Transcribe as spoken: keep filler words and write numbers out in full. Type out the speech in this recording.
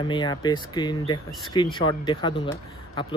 मैं यहाँ पे स्क्रीन स्क्रीनशॉट दिखा दूंगा आप लोग।